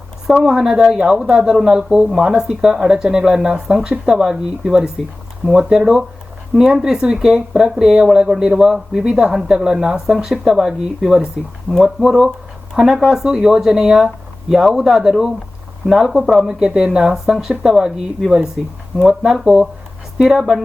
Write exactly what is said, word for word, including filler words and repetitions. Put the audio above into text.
ಸಂವಹನದ ಯಾವುದಾದರೂ ನಾಲ್ಕು ಮಾನಸಿಕ ಅಡಚಣೆಗಳನ್ನು ಸಂಕ್ಷಿಪ್ತವಾಗಿ ವಿವರಿಸಿ. ಮೂವತ್ತೆರಡು, ನಿಯಂತ್ರಿಸುವಿಕೆ ಪ್ರಕ್ರಿಯೆಯ ಒಳಗೊಂಡಿರುವ ವಿವಿಧ ಹಂತಗಳನ್ನು ಸಂಕ್ಷಿಪ್ತವಾಗಿ ವಿವರಿಸಿ. ಮೂವತ್ತ್ಮೂರು, ಹಣಕಾಸು ಯೋಜನೆಯ ಯಾವುದಾದರೂ ನಾಲ್ಕು ಪ್ರಾಮುಖ್ಯತೆಯನ್ನು ಸಂಕ್ಷಿಪ್ತವಾಗಿ ವಿವರಿಸಿ. ಮೂವತ್ತ್ನಾಲ್ಕು, ಸ್ಥಿರ ಬಂಡವಾಳ.